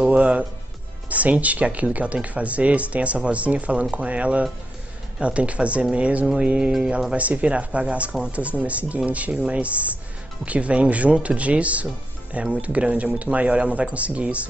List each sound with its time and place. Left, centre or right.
0.0 s speech: right
6.2 s music: centre
7.2 s speech: right